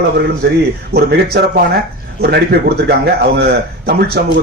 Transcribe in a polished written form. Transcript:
அவர்களும் சரி ஒரு மிகச்சிறப்பான ஒரு நடிப்பை கொடுத்திருக்காங்க. அவங்க தமிழ் சமூக.